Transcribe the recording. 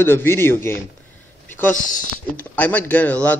A video game because I might get a lot.